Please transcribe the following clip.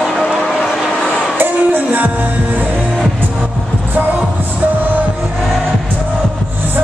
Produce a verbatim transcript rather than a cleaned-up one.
In the night, cold story.